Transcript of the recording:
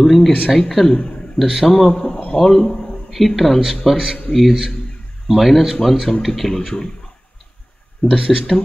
During a cycle, the sum of all heat transfers is minus 170 kilojoule. The system